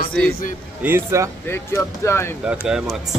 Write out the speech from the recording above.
See it? Yes, sir. Take your time. That time, Max.